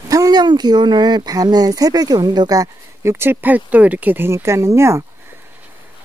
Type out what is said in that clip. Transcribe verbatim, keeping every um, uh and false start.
평년 기온을 밤에 새벽에 온도가 육, 칠, 팔 도 이렇게 되니까는요.